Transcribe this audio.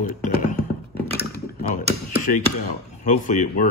How it shakes out. Hopefully it works.